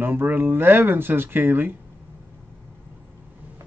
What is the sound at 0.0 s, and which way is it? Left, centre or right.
Speech, right.